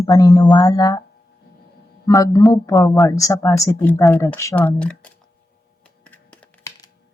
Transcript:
Paniniwala, mag-move forward sa positive direction.